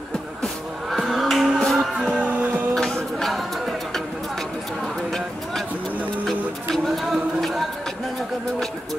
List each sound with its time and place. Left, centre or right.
0.9 s music: centre
2.1 s music: right
2.7 s music: centre
6.2 s music: centre